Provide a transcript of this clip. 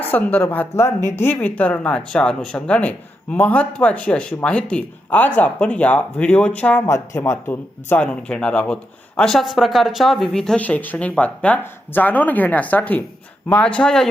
संदर्भातला निधी वितरणाच्या अनुषंगाने महत्त्वाची अशी माहिती आज आपण या व्हिडिओच्या माध्यमातून जाणून घेणार आहोत. अशाच प्रकारच्या विविध शैक्षणिक बातम्या जाणून घेण्यासाठी माझ्या या